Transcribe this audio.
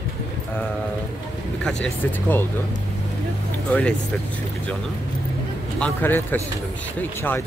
Birkaç estetik oldu. Öyle istedi çünkü canım. Ankara'ya taşındım işte. 2 aydır.